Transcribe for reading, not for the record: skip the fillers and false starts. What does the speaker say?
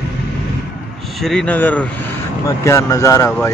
श्रीनगर में क्या नज़ारा भाई।